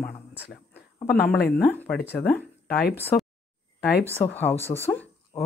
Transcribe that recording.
മനസ്സിലാവും. അപ്പം നമ്മളിന്ന് പഠിച്ചത് ടൈപ്സ് ഓഫ് ഹൗസസും.